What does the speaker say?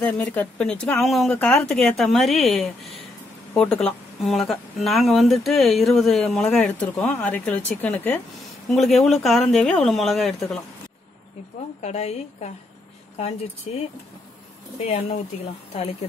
அதேமாரி கட் பண்ணி வச்சுக்கோ. அவங்கவுங்க காரத்துக்கு ஏற்ற மாதிரி போட்டுக்கலாம் மிளகா. நாங்கள் வந்துட்டு 20 மிளகா எடுத்திருக்கோம் அரை கிலோ சிக்கனுக்கு. உங்களுக்கு எவ்வளோ காரம் தேவையோ அவ்வளோ மிளகா எடுத்துக்கலாம். இப்போ கடாயி காஞ்சிருச்சு. இப்போ எண்ணெய் ஊற்றிக்கலாம் தாளிக்க.